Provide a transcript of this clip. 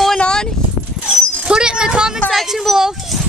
Going on? Put it in the comment section below.